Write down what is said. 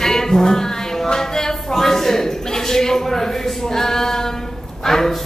And my mother from Malaysia. I'm